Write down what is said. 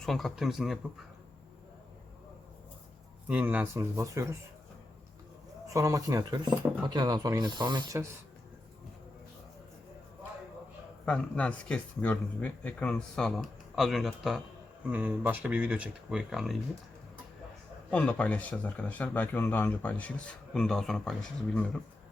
Son kat temizliğini yapıp yeni lensimizi basıyoruz. Sonra makine atıyoruz. Makineden sonra yine devam edeceğiz. Ben lensi kestim gördüğünüz gibi. Ekranımız sağlam. Az önce hatta başka bir video çektik bu ekranla ilgili. Onu da paylaşacağız arkadaşlar. Belki onu daha önce paylaşırız. Bunu daha sonra paylaşırız, bilmiyorum.